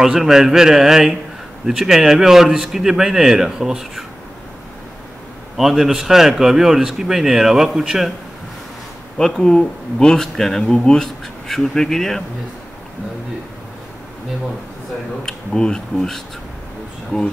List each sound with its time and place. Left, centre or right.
0.0 s speech: centre
5.6 s speech: centre
9.2 s speech: centre
15.2 s speech: centre